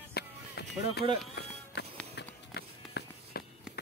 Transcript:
Phare, phare.